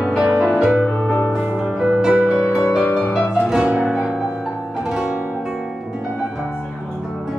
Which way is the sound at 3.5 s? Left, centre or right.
Right.